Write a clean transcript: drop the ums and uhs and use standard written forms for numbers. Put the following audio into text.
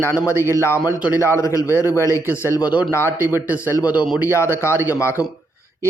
அனுமதி இல்லாமல் தொழிலாளர்கள் வேறு வேலைக்கு செல்வதோ நாட்டை விட்டு செல்வதோ முடியாத காரியமாகும்.